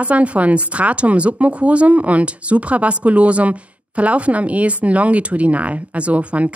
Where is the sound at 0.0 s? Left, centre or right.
Right.